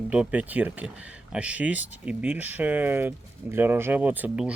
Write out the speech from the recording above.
До п'ятірки. А 6 і більше для рожевого це дуже.